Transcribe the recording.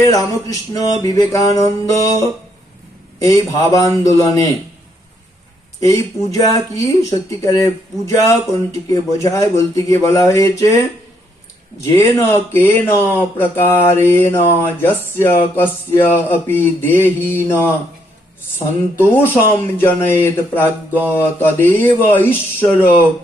রামকৃষ্ণ বিবেকানন্দ এই ভাবান্দোলনে এই পূজা কি, সত্যিকারের পূজা কোনটিকে বোঝায় বলতে গিয়ে বলা হয়েছে, যেন কেন প্রকারেণ যস্য কস্য অপি দেহিন সন্তোষম জনয়েত প্রাজ্ঞ তদেব ঈশ্বর।